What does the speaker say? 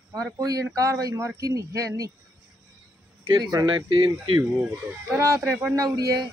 मारे कोई इन कार्रवाई मारे कीनी है नहीं। के परणाई थी, की हुओ बताओ। रात रे परणावड़ी है।